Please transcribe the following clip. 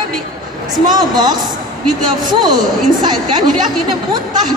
Big small box with the full inside kan, jadi akhirnya muntah.